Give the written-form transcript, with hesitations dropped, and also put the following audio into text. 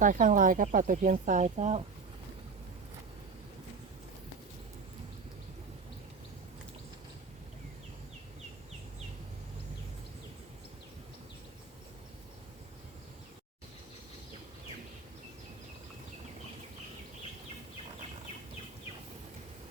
ทรายข้างลายกับป๋าตะเพียนทรายเจ้า